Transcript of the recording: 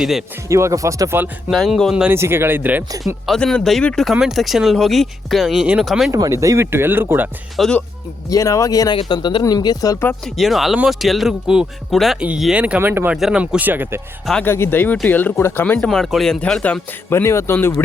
ಇದೆ. ಇವಾಗ first of all ನಂಗೆ ಒಂದು ಅನಿಸಿಕೆಗಳಿದ್ದರೆ ಅದನ್ನು ದಯವಿಟ್ಟು ಕಮೆಂಟ್ ಸೆಕ್ಷನಲ್ಲಿ ಹೋಗಿ ಏನು ಕಮೆಂಟ್ ಮಾಡಿ ದಯವಿಟ್ಟು ಎಲ್ಲರೂ ಕೂಡ. ಅದು ಏನು ಅವಾಗ ಏನಾಗುತ್ತೆ ಅಂತಂದರೆ ನಿಮಗೆ ಸ್ವಲ್ಪ ಏನು ಆಲ್ಮೋಸ್ಟ್ ಎಲ್ರಿಗೂ ಕೂಡ ಏನು ಕಮೆಂಟ್ ಮಾಡ್ತಾರೆ ನಮ್ಗೆ ಖುಷಿ ಆಗುತ್ತೆ. ಹಾಗಾಗಿ ದಯವಿಟ್ಟು ಎಲ್ಲರೂ ಕೂಡ ಕಮೆಂಟ್ ಮಾಡ್ಕೊಳ್ಳಿ ಅಂತ ಹೇಳ್ತಾ ಬನ್ನಿ ಇವತ್ತೊಂದು.